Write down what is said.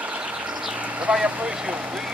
Давай я ближче.